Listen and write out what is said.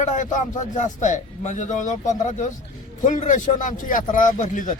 आहे तो आमचा जास्त आहे, म्हणजे जवळजवळ 15 दिवस फुल रेशोन आमची यात्रा भरली जाते.